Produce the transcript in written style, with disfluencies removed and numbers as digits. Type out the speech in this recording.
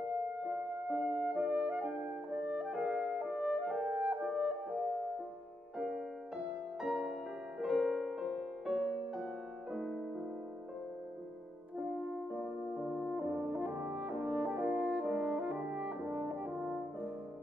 (no speech)